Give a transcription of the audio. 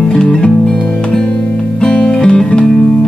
(no speech)